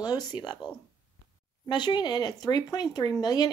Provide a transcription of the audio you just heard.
Below sea level. Measuring in at 3.3 million